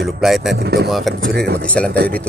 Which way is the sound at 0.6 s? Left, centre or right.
Right.